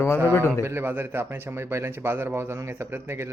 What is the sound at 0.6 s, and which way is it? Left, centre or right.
A man's voice, right.